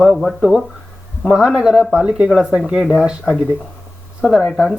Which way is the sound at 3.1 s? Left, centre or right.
Centre.